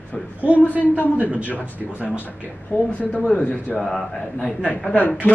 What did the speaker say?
そうです。ホームセンターモデルの18ってございましたっけ？ホームセンターモデルの18はないです。ない。あ、だから。